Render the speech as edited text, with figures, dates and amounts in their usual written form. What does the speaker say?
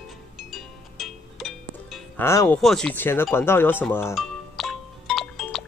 啊，我获取钱的管道有什么啊？